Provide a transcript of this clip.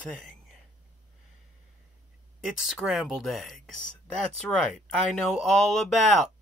Thing. It's scrambled eggs. That's right. I know all about